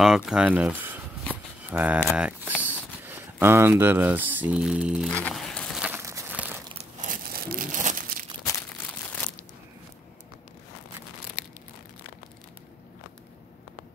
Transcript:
All kind of facts under the sea.